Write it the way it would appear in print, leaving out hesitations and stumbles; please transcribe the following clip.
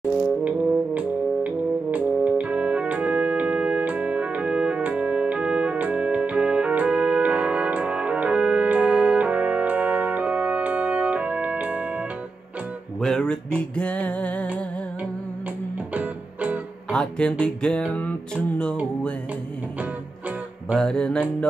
Where it began, I can begin to know it, but then I know.